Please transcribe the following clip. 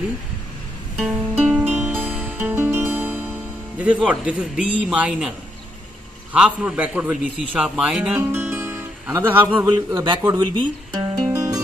This is what? This is D minor. Half note backward will be C sharp minor. Another half note backward will be.